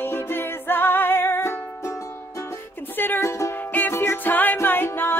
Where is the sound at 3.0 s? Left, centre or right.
Left.